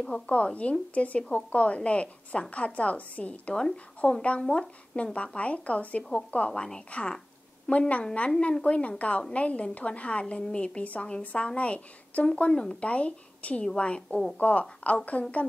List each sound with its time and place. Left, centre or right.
0.3 s a woman's voice: left